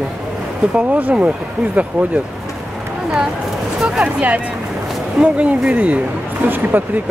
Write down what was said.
Ну положим их, пусть доходят. Ну да. Сколько взять? Много не бери. Штучки по 3.